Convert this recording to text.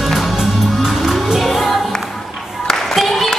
Thank you.